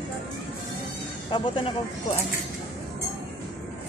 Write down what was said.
Pabutan ako kuan.